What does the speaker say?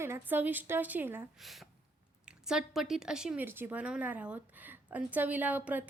ना चविष्ट अशी ना चटपटीत अशी मिरची बनवणार आहोत आणि चवीला अप्रतिम.